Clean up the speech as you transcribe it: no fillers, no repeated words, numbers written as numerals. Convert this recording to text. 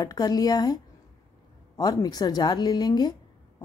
Cut कर लिया है और मिक्सर जार ले लेंगे।